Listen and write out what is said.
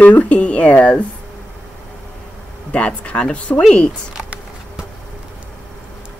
Who he is. That's kind of sweet.